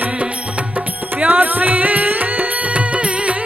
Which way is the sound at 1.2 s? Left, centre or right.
Right.